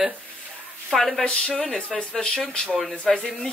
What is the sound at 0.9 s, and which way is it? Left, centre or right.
Speech, centre.